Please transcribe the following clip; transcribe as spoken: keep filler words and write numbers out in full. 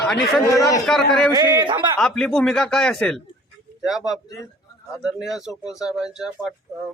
आणि संतनाथ कारखान्याविषयी आपली भूमिका काय असेल? त्या बाबतीत आदरणीय सोपल साहेबांच्या पाठ.